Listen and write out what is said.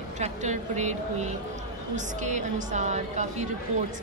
Tractor parade हुई, उसके अनुसार काफ़ी रिपोर्ट्स।